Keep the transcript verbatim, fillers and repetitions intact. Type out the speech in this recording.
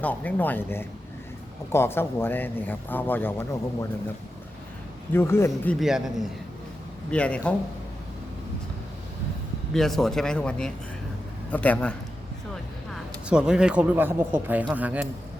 นอกยังหน่อยเลย เอากอกซับหัวได้นี่ครับเอาบอหยอกวันโน้นพวกมวลนึงครับ อยู่ขึ้นพี่เบียร์นั่นนี่ เบียร์เนี่ยเขา เบียร์โสดใช่ไหมทุกวันนี้ เอาแต่มา โสดค่ะ โสดไม่เคยคบหรือเปล่าเขาบอกคบไผเขาหาเงิน